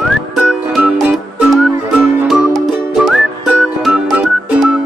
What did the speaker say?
(no speech)